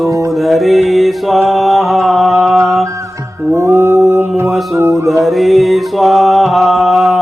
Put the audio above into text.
वसुधरे स्वाहा। ॐ वसुधरे स्वाहा।